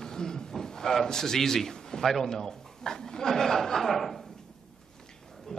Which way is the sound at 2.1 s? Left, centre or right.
Centre.